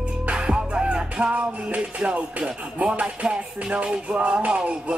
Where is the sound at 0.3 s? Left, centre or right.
Right.